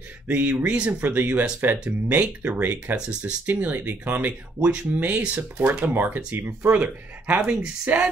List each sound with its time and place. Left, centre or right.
0.3 s speech: right